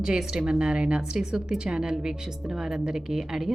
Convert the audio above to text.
జై శ్రీమన్నారాయణ. శ్రీ సూక్తి ఛానల్ వీక్షిస్తున్న వారందరికీ అడియ.